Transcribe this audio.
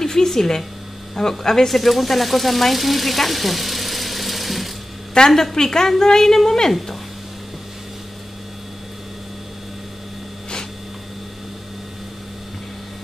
Difíciles. A veces preguntan las cosas más insignificantes, estando explicando ahí en el momento.